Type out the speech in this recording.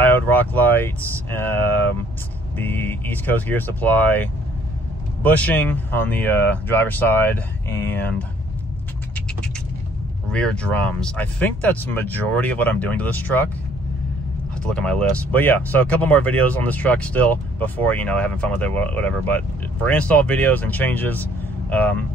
Diode Roklites, the East Coast Gear Supply bushing on the driver's side, and rear drums. I think that's majority of what I'm doing to this truck. I have to look at my list. But yeah, so a couple more videos on this truck still before, you know, having fun with it, whatever. But for install videos and changes,